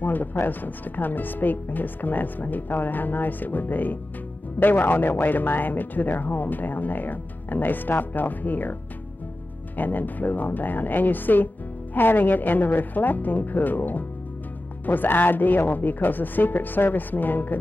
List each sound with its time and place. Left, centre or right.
0.0 s a man's voice: left
9.8 s a man's voice: left